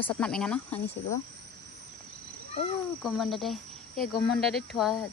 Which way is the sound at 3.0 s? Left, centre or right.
Centre.